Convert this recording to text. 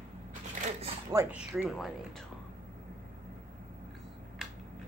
It's like streamlining.